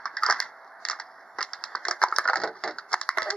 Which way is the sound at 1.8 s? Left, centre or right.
Left.